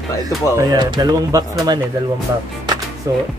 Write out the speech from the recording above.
Ito po. Kaya, dalawang box naman eh, dalawang box. So,